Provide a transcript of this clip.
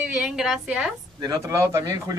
Muy bien, gracias. Del otro lado también Julio.